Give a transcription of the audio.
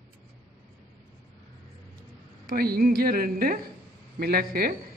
இப்போ இங்கே 2 மிளகு.